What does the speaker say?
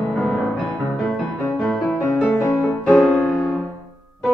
(no speech)